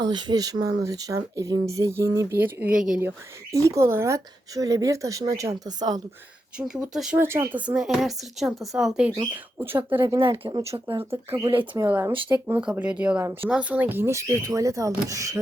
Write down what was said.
Alışverişimi anlatacağım. Evimize yeni bir üye geliyor. İlk olarak şöyle bir taşıma çantası aldım. Çünkü bu taşıma çantasını eğer sırt çantası aldıydım, uçaklara binerken uçaklarda kabul etmiyorlarmış. Tek bunu kabul ediyorlarmış. Ondan sonra geniş bir tuvalet aldım.